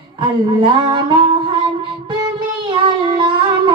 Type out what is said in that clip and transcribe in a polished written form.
আল্লাহ মহান, তুমি আল্লাহ।